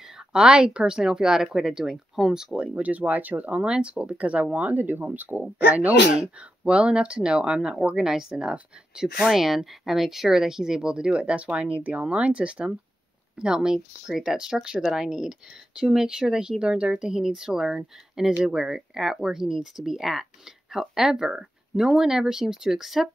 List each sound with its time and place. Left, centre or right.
0.3 s speech: centre
2.7 s speech: right
3.6 s speech: right
4.7 s speech: right
6.1 s speech: right
13.4 s speech: centre